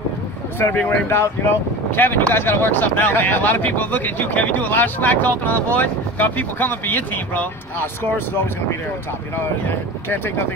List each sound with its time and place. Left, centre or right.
0.6 s speech: left
10.0 s speech: left